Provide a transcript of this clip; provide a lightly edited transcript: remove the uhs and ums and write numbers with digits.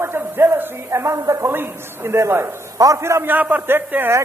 Much of jealousy among the colleagues in their lives. और फिर हम यहाँ पर देखते हैं।